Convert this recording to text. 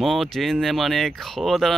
멋진 내만의 커다란.